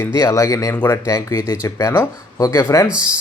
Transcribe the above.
అలాగే నేను కూడా thank you అయితే చెప్పాను. Okay friends.